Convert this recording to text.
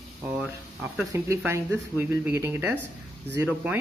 Or after simplifying this, we will be getting it as 0.